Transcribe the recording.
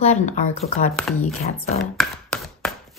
Pull out an oracle card for you, Cancer.